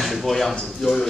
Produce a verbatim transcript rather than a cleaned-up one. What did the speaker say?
学过的样子。有有。